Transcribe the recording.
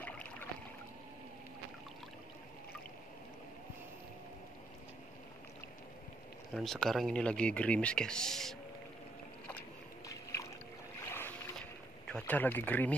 Dan sekarang ini lagi gerimis guys. Cuaca lagi gerimis.